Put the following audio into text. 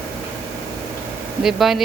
'Di ba? Hindi.